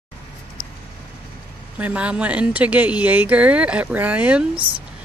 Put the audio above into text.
My mom went in to get Jaeger at Ryan's.